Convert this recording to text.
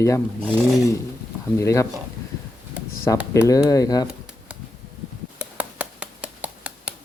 ยำนี่ทำนี่เลยครับ สับไปเลยครับ